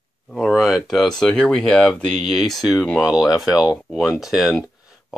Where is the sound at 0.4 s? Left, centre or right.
Centre.